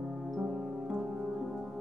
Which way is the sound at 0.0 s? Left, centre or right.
Centre.